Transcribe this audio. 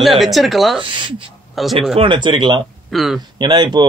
வச்சிருக்கலாம், அதை சொல்லுங்க. ஹெட்போன் வச்சிருக்கலாம். ஏன்னா இப்போ